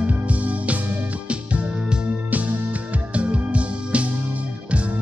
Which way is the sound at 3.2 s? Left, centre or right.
Right.